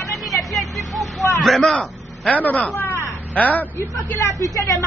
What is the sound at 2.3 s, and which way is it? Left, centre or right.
Speech, left.